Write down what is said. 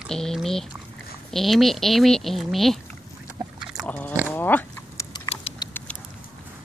Amy. Amy, Amy, Amy. Oh.